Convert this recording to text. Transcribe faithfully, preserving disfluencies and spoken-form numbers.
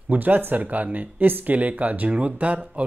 गुजरात सरकार ने इस किले का जीर्णोद्धार और।